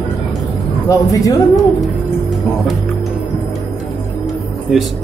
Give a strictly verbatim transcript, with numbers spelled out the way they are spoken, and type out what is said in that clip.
Lah video kan lu. Ora. Yes.